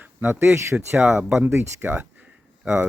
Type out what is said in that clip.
На те, що ця бандитська